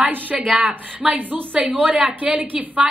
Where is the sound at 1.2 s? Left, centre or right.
Right.